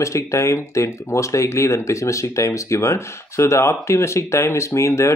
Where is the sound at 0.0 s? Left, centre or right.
Left.